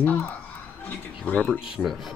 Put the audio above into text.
Robert Smith.